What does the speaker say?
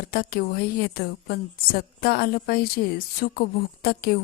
करता केव्हाही येतं, पण जगता आलं पाहिजे. सुख भोगता केव्हा.